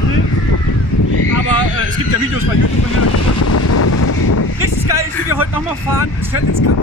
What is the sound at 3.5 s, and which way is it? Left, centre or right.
Vehicle, left.